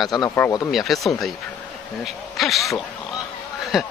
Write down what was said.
咱的花我都免费送他一盆，真是太爽了。